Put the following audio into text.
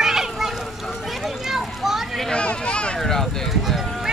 Yeah, we'll just figure it out day to day.